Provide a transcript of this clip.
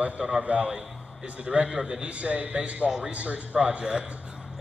Left on our valley, is the director of the Nisei Baseball Research Project.